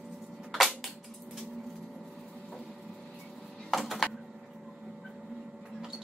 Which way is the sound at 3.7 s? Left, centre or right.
Centre.